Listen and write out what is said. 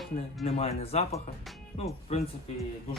Немає ні запаха. Ну, в принципі, дуже.